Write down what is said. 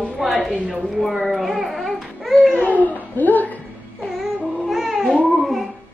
What in the world? Look. Oh.